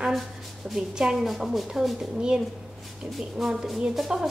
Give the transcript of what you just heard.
Ăn, bởi vì chanh nó có mùi thơm tự nhiên, cái vị ngon tự nhiên rất tốt cho.